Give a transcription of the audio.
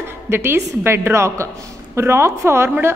That is bedrock. Rock formed